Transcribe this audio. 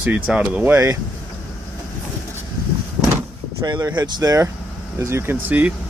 Seats out of the way. Trailer hitch there, as you can see.